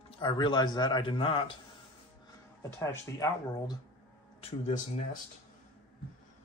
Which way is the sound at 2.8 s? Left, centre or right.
Centre.